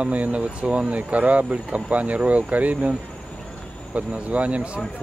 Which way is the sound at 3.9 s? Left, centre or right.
Right.